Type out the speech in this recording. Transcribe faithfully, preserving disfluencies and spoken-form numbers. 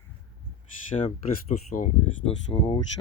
Ще пристосовуюсь до свого участку.